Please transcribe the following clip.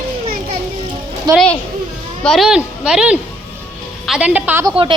వరే వరుణ్, వరుణ్, అదంటే పాప కోట.